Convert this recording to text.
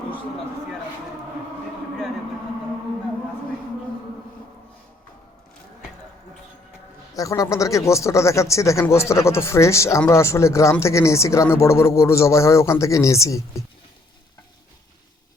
এখন আপনাদেরকে গোস্তটা দেখাচ্ছি। দেখেন গোস্তটা কত ফ্রেশ। আমরা আসলে গ্রাম থেকে নিয়েছি, গ্রামে বড় বড় গরু জবাই হয়, ওখান থেকে নিয়েছি।